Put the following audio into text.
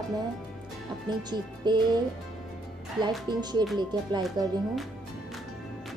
मैं अपनी चीक पे light pink shade लेके अप्लाई कर रही हूँ।